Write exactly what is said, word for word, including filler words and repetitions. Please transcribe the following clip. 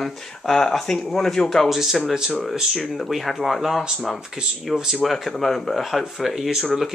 Uh, I think one of your goals is similar to a student that we had like last month, because you obviously work at the moment, but hopefully are you sort of looking